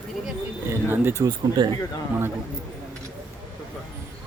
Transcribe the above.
ఈ నంది చూసుకుంటే మనకు.